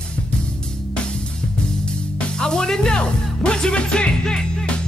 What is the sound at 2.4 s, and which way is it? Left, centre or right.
Music, centre.